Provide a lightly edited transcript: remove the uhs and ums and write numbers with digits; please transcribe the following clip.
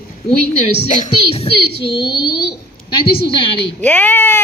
Winner 是第四组，来，第四组在哪里？耶！